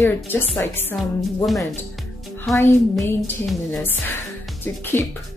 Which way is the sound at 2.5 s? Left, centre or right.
Centre.